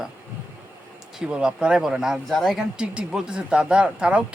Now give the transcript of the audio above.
কি বলবো, আপনারাই বলেন। আর যারা এখানে ঠিক ঠিক বলতেছে তারাও।